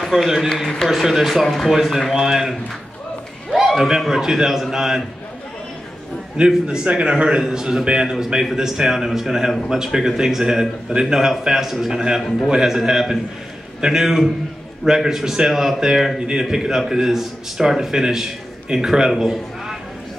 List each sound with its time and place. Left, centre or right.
0.0 s a man's voice: centre
3.5 s a sound: centre
4.1 s a man's voice: centre
6.3 s a man's voice: right; by 19.8 s centre